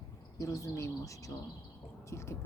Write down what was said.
І розуміємо, що тільки